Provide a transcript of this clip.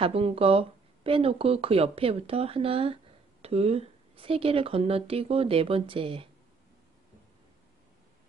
잡은 거 빼놓고 그 옆에부터 하나, 둘, 세 개를 건너뛰고 네 번째.